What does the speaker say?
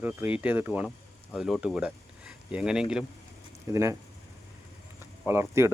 Treat ചെയ്തിട്ട് വേണം അതിലോട്ട് വിടാൻ. എങ്ങനെയെങ്കിലും ഇതിനെ വളർത്തിയെടുക്കണം.